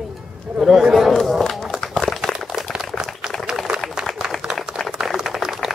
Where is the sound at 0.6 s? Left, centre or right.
Centre.